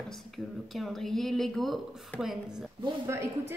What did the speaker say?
Ainsi que le calendrier Lego Friends. Bon bah écoutez,